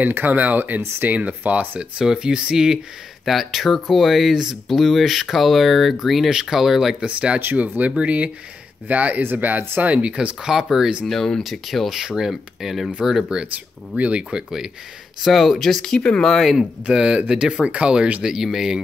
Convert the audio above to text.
And come out and stain the faucet. So if you see that turquoise, bluish color, greenish color like the Statue of Liberty, that is a bad sign because copper is known to kill shrimp and invertebrates really quickly. So just keep in mind the different colors that you may